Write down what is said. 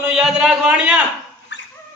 યાદ રાખ વાણિયા.